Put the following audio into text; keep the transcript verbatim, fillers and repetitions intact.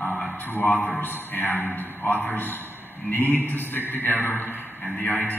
Uh, to authors, and authors need to stick together, and the I T.